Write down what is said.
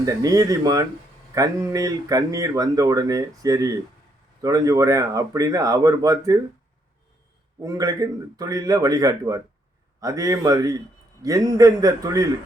அந்த நீதிமான் கண்ணில் கண்ணீர் வந்த உடனே சரி தொலைஞ்சு போகிறேன் அப்படின்னு அவர் பார்த்து உங்களுக்கு தொழிலில் வழிகாட்டுவார். அதே மாதிரி எந்தெந்த தொழில்.